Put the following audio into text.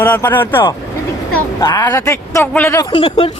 Napanood to? Sa TikTok. Ah, sa TikTok pala napanood.